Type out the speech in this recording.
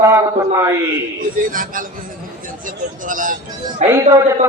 సాగుతున్నాయి. ఐదో జత.